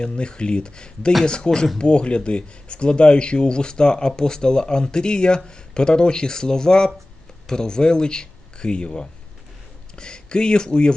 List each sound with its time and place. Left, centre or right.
0.0 s speech: left
1.5 s speech: centre
1.8 s speech: left